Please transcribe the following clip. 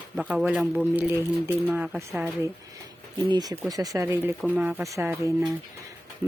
Baka walang bumili. Hindi, mga kasari. Inisip ko sa sarili ko, mga kasari, na